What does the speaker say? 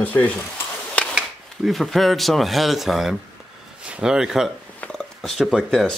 Demonstration. We prepared some ahead of time. I already cut a strip like this.